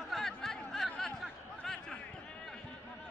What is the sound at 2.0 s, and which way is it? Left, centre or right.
Basketball bounce, centre.